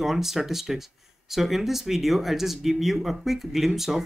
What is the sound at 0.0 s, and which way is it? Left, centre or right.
Speech, centre.